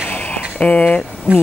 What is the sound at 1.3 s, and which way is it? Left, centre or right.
Speech, right.